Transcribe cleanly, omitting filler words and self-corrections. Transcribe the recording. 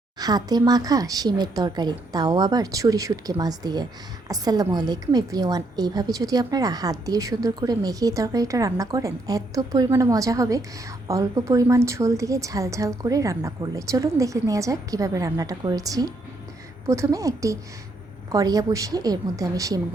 হাতে মাখা শিমের তরকারি, তাও আবার ছুরি শুটকি মাছ দিয়ে। আসসালামু আলাইকুম এভরিওয়ান। এইভাবে যদি আপনারা হাত দিয়ে সুন্দর করে মেখে এই তরকারিটা রান্না করেন, এত পরিমাণে মজা হবে। অল্প পরিমাণ ঝোল দিয়ে ঝাল ঝাল করে রান্না করলে। চলুন দেখে নেওয়া যাক কীভাবে রান্নাটা করেছি। প্রথমে একটি কড়াইয়া বসিয়ে এর মধ্যে আমি শিমগুলো